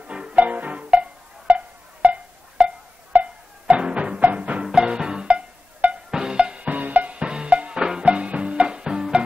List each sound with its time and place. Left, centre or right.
0.0 s music: right
4.2 s music: right
4.6 s music: centre